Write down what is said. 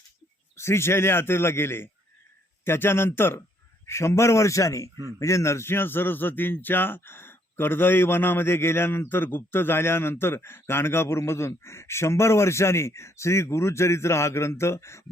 श्रीशैल यात्रेला गेले. त्याच्यानंतर 100 वर्षांनी, म्हणजे नरसिंह सरस्वतींच्या कर्दळी वनामध्ये गेल्यानंतर, गुप्त झाल्यानंतर गाणगापूरमधून 100 वर्षांनी श्री गुरुचरित्र हा ग्रंथ.